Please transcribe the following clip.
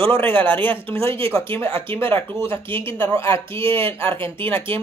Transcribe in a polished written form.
Yo lo regalaría. Si tú me dices: "Oye, aquí en Veracruz, aquí en Quintana Roo, aquí en Argentina, aquí en